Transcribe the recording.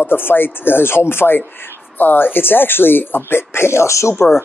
The fight, his home fight, it's actually a bit a super.